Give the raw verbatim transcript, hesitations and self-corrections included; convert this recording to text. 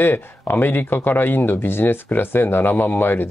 アメリカからインドビジネスクラスでななまんマイル。